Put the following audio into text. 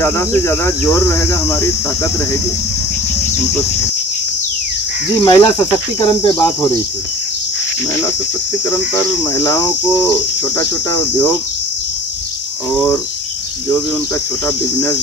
ज़्यादा से ज़्यादा जोर रहेगा, हमारी ताकत रहेगी उनको। जी, महिला सशक्तिकरण पे बात हो रही थी। महिला सशक्तिकरण पर महिलाओं को छोटा छोटा उद्योग और जो भी उनका छोटा बिजनेस।